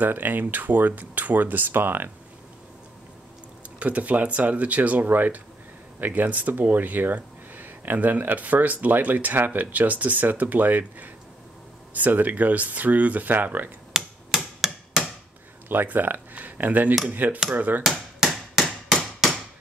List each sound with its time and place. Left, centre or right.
0.0 s speech: right
3.8 s speech: right
13.9 s a sound: centre
15.7 s speech: right
18.2 s hammer: centre